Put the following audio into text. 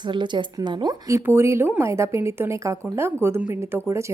చేస్తున్నాను. ఈ పూరీలు మైదా పిండితోనే కాకుండా గోధుమ పిండితో కూడా.